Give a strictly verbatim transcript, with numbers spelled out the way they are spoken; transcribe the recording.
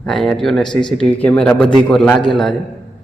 અહીંયા રહ્યો ને સીસીટીવી કેમેરા બધી કોર લાગેલા છે.